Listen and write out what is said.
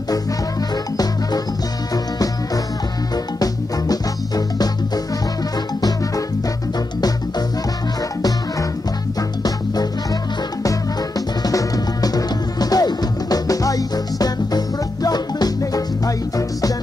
Hey, I stand predominate. I stand.